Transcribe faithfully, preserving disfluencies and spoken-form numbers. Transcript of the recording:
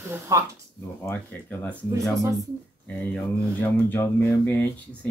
Do rock. Do rock, é que eu nasci no dia Por isso que eu sou mundial. assim. É, e eu no Dia Mundial do Meio Ambiente, sim.